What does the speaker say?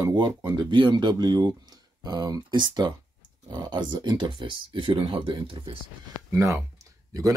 Work on the BMW ISTA as the interface if you don't have the interface. Now you're gonna